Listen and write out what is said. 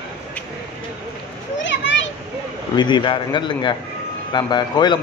இது வேற எங்கே இல்லைங்க, நம்ம கோயிலம்.